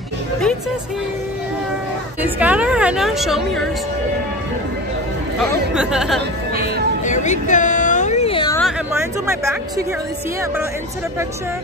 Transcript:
Pizza's here. She's got her henna. Show me yours. Oh. There we go. Yeah, and mine's on my back, so you can't really see it, but I'll insert a picture.